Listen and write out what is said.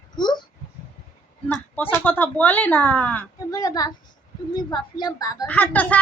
না, পচা কথা বলে না। তুমি ভাবলাম বাবা। হাতটা।